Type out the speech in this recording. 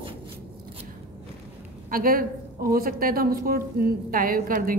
अगर हो सकता है तो हम उसको टाई कर देंगे।